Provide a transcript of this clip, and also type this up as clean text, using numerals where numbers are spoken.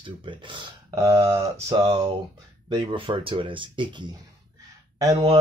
Stupid. So they refer to it as icky. And